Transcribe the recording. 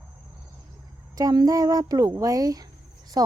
จำได้ว่าปลูกไว้